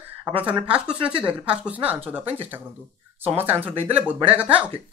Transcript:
ଆପଣଙ୍କ ସାମନେ first question ଅଛି, ଦୟାକରି first question answer ଦେବା ପାଇଁ ଚେଷ୍ଟା କରନ୍ତୁ। ସମସ୍ତେ ଆନ୍ସର ଦେଇଦେଲେ, ବହୁତ ବଢ଼ିଆ କଥା। ଓକେ।